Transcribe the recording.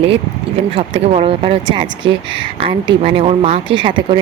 Even সব থেকে বড় ব্যাপার হচ্ছে আজকে আন্টি মানে ওর মাকে সাথে করে।